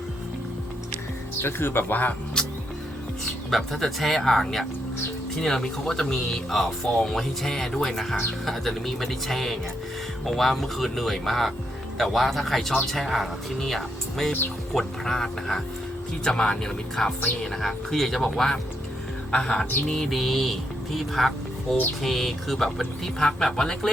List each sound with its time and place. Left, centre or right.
1.4 s speech: left
2.4 s music: centre
3.5 s speech: centre